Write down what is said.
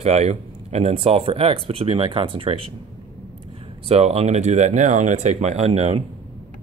Value, and then solve for x, which will be my concentration. So I'm going to do that now. I'm going to take my unknown.